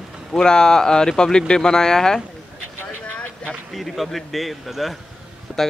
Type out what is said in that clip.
पूरा Republic day मनाया है। Happy Republic Day brother.